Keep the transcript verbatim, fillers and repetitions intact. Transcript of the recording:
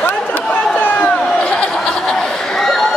반짝반짝!